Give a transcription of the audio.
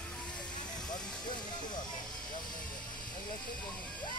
Bawisz się? No to ładnie. Ja będę. A dlaczego?